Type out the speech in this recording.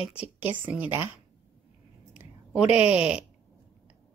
찍겠습니다. 올해.